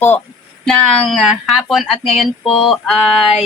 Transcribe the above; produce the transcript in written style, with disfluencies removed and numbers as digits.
Po ng hapon at ngayon po ay